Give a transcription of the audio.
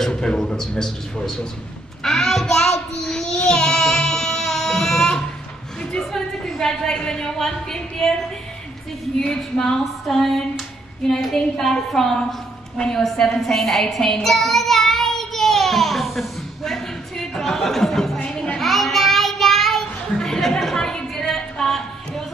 People have got some messages for you, Saucy. We just wanted to congratulate you on your 150th. It's a huge milestone. You know, think back from when you were 17, 18, working two jobs and training at night. I don't know how you did it, but it was